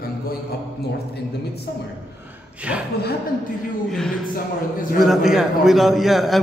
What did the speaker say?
And going up north in the midsummer. What will happen to you in midsummer in Israel? Yeah.